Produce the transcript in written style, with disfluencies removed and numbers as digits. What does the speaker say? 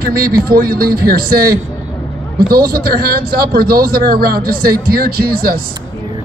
Me before you leave here. Say, with those with their hands up or those that are around, just say, Dear Jesus,